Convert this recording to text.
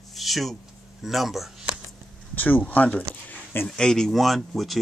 Shoe number 281, which